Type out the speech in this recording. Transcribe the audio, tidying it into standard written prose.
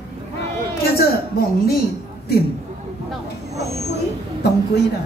叫做梦女镇，当归啦。